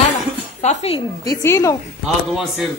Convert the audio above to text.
صافي ديتيلو. رضوان سير.